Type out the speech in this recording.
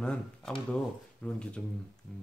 아무도 이런 게 좀.